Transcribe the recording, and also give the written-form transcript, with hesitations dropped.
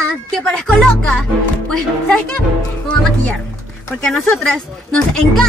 Que parezco loca. Pues, ¿sabes qué? Me voy a maquillar. Porque a nosotras nos encanta.